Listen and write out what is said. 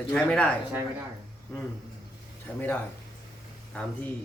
ใช้ไม่ได้ ใช้ไม่ได้ ใช้ไม่ได้ ตามที่